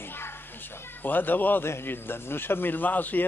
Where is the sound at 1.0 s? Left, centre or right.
Left.